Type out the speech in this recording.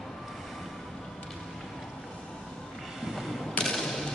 (no speech)